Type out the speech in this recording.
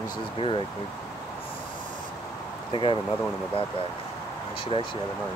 Finish this beer right quick. I think I have another one in my backpack. I should actually have another.